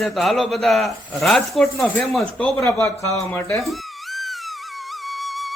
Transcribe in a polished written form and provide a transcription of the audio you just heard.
તો હાલો બધા રાજકોટનો ફેમસ ટોપરા પાક ખાવા માટે.